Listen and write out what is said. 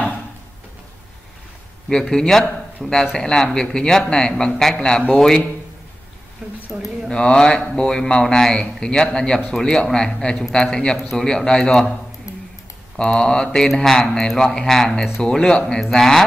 Việc thứ nhất, chúng ta sẽ làm việc thứ nhất này bằng cách là bôi số liệu. Đấy, bôi màu này. Thứ nhất là nhập số liệu này. Đây chúng ta sẽ nhập số liệu đây rồi. Có tên hàng này, loại hàng này, số lượng này, giá.